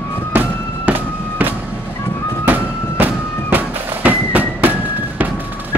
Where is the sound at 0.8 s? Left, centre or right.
Right.